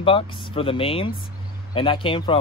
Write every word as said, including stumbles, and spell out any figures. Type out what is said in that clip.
Bucks for the mains, and that came from